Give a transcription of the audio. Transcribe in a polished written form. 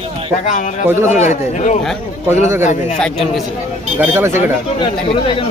কয়জন আছে গাড়িতে? হ্যাঁ? কয়জন আছে গাড়িতে? চারজন গেছিল। গাড়ি চালাইছে কেটা?